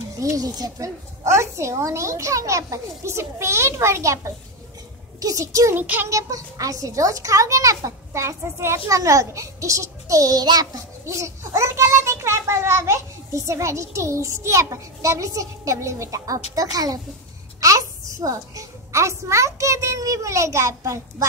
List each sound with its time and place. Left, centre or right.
0.2 s a child's voice: right
5.8 s child singing: right
6.0 s a child's voice: right